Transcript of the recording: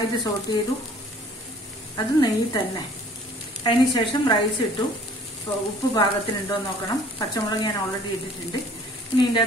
ഇത് സോട്ട് ചെയ്തു, അത് നെയ്യ് തന്നെ. അതിനുശേഷം റൈസ് ഇട്ടു. ഉപ്പ് പാകത്തിനുണ്ടോ നോക്കണം. പച്ചമുളക് ഞാൻ ഓൾറെഡി ഇട്ടിട്ടുണ്ട്. ഇനി ഇതിന്റെ